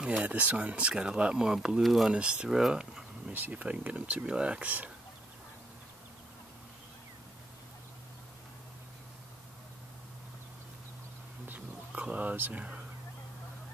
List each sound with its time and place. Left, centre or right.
0.0 s speech: centre
2.1 s speech: centre
3.3 s speech: right
11.4 s a sound: right
12.5 s speech: right